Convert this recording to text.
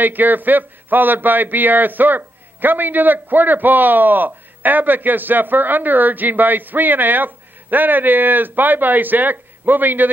Maker fifth, followed by B.R. Thorpe. Coming to the quarter pole, Abacus Zephyr under urging by 3.5. Then it is Bye Bye Zach moving to the